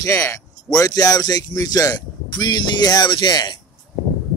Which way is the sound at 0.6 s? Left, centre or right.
Left.